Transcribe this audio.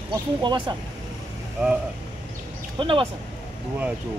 Wawasa? Tonnawasa? Lwaki?